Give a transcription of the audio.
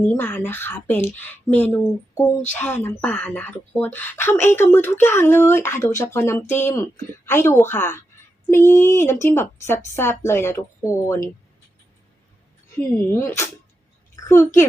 นี้มานะคะเป็นเมนูกุ้งแช่น้ำปลานะคะทุกคนทำเองกับมือทุกอย่างเลยอ่ะโดยเฉพาะน้ำจิ้มให้ดูค่ะ นี่น้ำจิ้มแบบแซ่บๆเลยนะทุกคน หืม คือกลิ่น